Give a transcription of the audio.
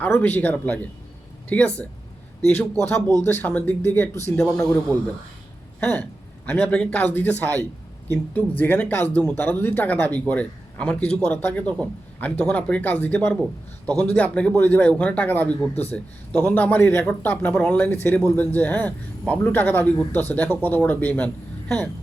আরও বেশি খারাপ লাগে, ঠিক আছে? তো এইসব কথা বলতে সামনের দিক থেকে একটু চিন্তা ভাবনা করে বলবেন। হ্যাঁ, আমি আপনাকে কাজ দিতে চাই, কিন্তু যেখানে কাজ দেবো তারা যদি টাকা দাবি করে, আমার কিছু করার থাকে তখন আমি তখন আপনাকে কাজ দিতে পারবো? তখন যদি আপনাকে বলি যে ভাই ওখানে টাকা দাবি করতেছে, তখন তো আমার এই রেকর্ডটা আপনি আবার অনলাইনে ছেড়ে বলবেন যে হ্যাঁ বাবলু টাকা দাবি করতেছে, দেখো কত বড় বেইমান। হ্যাঁ।